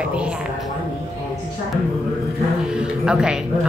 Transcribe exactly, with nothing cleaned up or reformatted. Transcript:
Back. Okay.